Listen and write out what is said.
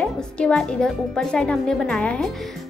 उसके बाद इधर ऊपर साइड हमने बनाया है।